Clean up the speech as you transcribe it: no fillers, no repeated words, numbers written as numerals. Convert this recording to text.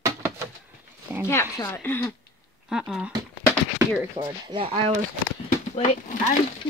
Cap shot. Uh-uh. You record. That I was. Wait, I'm.